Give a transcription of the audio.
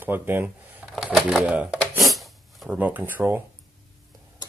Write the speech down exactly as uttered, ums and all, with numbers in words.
Plugged in for the uh, remote control.